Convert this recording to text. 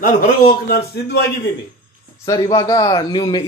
ನಾನು ಹೊರಗೆ ಹೋಗಕ್ಕೆ ನಾನು ಸಿದ್ಧವಾಗಿದ್ದೀನಿ. ಸರ್, ಇವಾಗ ನೀವು.